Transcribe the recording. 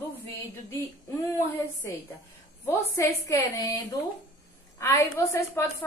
Do vídeo de uma receita. Vocês querendo, aí vocês podem